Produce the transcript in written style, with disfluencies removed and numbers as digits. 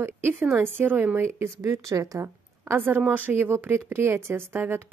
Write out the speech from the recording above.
и финансируемый из бюджета. Азермаш и его предприятия ставят